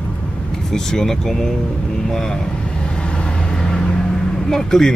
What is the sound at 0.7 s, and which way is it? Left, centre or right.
Speech, centre.